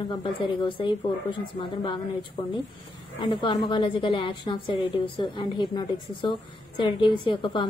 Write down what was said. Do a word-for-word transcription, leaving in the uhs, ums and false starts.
కంపల్సరీగా వస్తాయి. ఈ ఫోర్ క్వశ్చన్స్ మాత్రం బాగా నేర్చుకోండి. And pharmacological action of sedatives and hypnotics. So sedatives యొక్క.